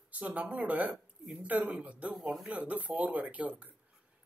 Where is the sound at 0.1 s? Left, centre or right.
Right.